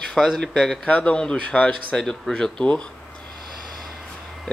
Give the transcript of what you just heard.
Faz, ele pega cada um dos raios que saíram do projetor.